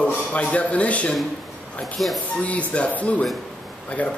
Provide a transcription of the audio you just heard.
By definition, I can't freeze that fluid. I got to